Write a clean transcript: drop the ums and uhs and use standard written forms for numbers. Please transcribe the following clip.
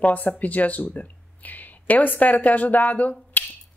Possa pedir ajuda. Eu espero ter ajudado.